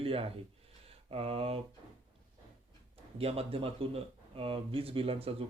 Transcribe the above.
आहे. या माध्यमातून वीज बिलांचा जो